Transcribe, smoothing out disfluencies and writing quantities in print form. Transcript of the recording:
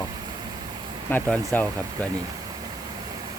มาตอนเช้าครับตัวนี้